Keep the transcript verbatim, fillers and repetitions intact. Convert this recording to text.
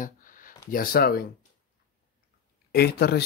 Ya saben, esta receta.